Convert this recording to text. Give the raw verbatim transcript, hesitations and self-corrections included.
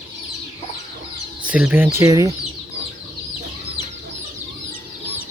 Sylvian cherry.